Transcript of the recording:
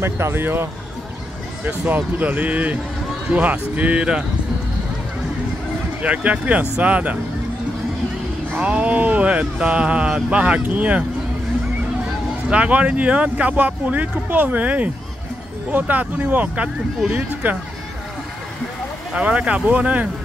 Como é que tá ali, ó? Pessoal tudo ali, churrasqueira. E aqui a criançada. Ó, retardado, barraquinha. Da agora em diante, acabou a política, o povo vem. O povo tá tudo invocado com política. Agora acabou, né?